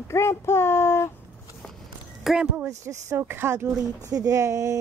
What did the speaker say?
Grandpa was just so cuddly today.